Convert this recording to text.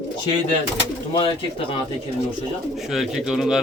Şeyde duman erkek de kanat heykeliğine uçacak. Şu erkek de onun.